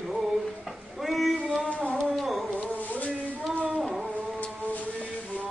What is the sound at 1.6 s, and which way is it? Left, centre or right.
Music, left.